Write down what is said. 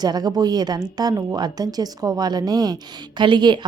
జరగబోయేదంతా నువ్వు అర్థం చేసుకోవాలనే కలిగే.